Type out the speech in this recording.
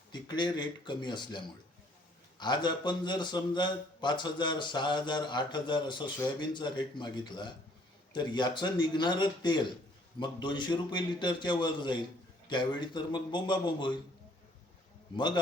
तिकडे रेट कमी असल्यामुळे. आज आपण जर समजा 5,000, 6,000, 8,000 असं सोयाबीनचा रेट मागितला तर याचं निघणारं तेल मग 200 रुपये लिटरच्या वर जाईल. त्यावेळी तर मग बोंबाबोंब होईल. मग.